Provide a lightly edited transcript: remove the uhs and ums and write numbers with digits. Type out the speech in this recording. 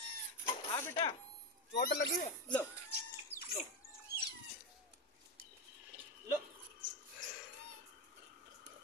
हाँ बेटा, चोट लगी है? लो लो लो।